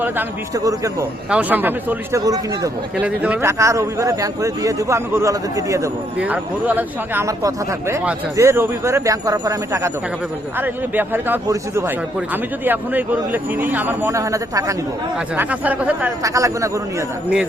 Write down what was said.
বলে যে আমি 20টা গরু কিনবো, তাও সম্ভব। আমি 40টা গরু কিনে দেবো। কিনে দিতে পারবেন? টাকা রবিবারে ব্যাংক করে দিয়ে দেবো, আমি গরুওয়ালাদেরকে দিয়ে দেবো। আর গরুওয়ালাদের সঙ্গে আমার কথা থাকবে যে রবিবারে ব্যাংক করার পরে আমি টাকা দেবো। টাকা payment করবেন। আর এগুলো ব্যাপারী তো আমার পরিচিত ভাই। সবাই পরিচিত। আমি যদি এখন এই গরুগুলো কিনি, আমার মনে হয় না যে টাকা নিবো। টাকা ছাড়া কথা, টাকা লাগবে না, গরু নিয়ে যান। নিয়ে।